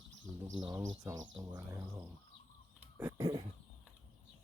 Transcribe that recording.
มีลูกน้องสองตัวนะครับผม